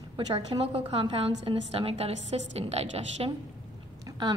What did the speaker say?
which are chemical compounds in the stomach that assist in digestion.